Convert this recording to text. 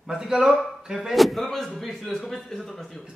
Mastícalo, jefe. No lo puedes escupir, si lo escupes es otro castigo.